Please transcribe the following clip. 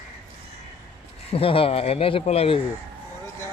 এনে এসে পলাই গেছে।